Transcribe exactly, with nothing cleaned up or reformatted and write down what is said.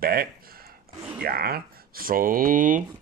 Back. Yeah. So.